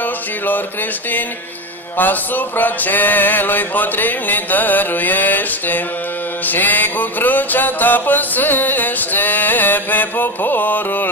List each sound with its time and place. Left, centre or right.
2.0 s music: left